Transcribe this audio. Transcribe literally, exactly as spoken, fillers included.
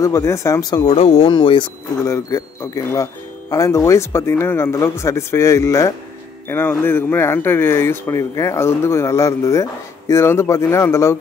வந்து பார்த்திங்கன்னா சாம்சங்கோட own OS இதில் இருக்குது, ஓகேங்களா. ஆனால் இந்த ஓஎஸ் பார்த்திங்கன்னா எனக்கு அந்தளவுக்கு சாட்டிஸ்ஃபையாக இல்லை. ஏன்னா வந்து இதுக்கு முன்னாடி ஆண்ட்ராய்டு யூஸ் பண்ணியிருக்கேன், அது வந்து கொஞ்சம் நல்லா இருந்தது. இதில் வந்து பார்த்திங்கன்னா அந்தளவுக்கு.